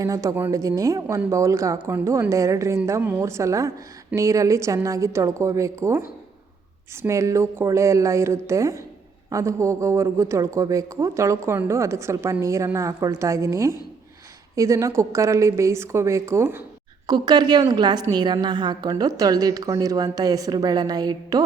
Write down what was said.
ತೊಗೊಂಡಿದ್ದೀನಿ. ಒಂದು ಬೌಲ್ಗೆ ಹಾಕ್ಕೊಂಡು ಒಂದು 2ರಿಂದ 3 ಸಲ ನೀರಲ್ಲಿ ಚೆನ್ನಾಗಿ ತೊಳ್ಕೊಬೇಕು. ಸ್ಮೆಲ್ಲು ಕೊಳೆ ಎಲ್ಲ ಇರುತ್ತೆ, ಅದು ಹೋಗೋವರೆಗೂ ತೊಳ್ಕೊಬೇಕು. ತೊಳ್ಕೊಂಡು ಅದಕ್ಕೆ ಸ್ವಲ್ಪ ನೀರನ್ನು ಹಾಕ್ಕೊಳ್ತಾ ಇದ್ದೀನಿ. ಇದನ್ನು ಕುಕ್ಕರಲ್ಲಿ ಬೇಯಿಸ್ಕೋಬೇಕು. ಕುಕ್ಕರ್ಗೆ ಒಂದು ಗ್ಲಾಸ್ ನೀರನ್ನು ಹಾಕ್ಕೊಂಡು ತೊಳೆದಿಟ್ಕೊಂಡಿರುವಂಥ ಹೆಸರು ಬೇಳೆನ ಇಟ್ಟು.